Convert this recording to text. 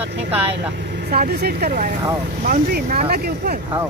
ठेका आएला। साधु सेठ करवाया? हाँ। बाउंड्री नाला के ऊपर? हाँ।